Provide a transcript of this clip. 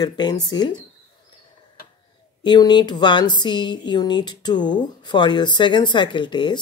Your pencil. Unit 1C, Unit 2 for your second cycle test.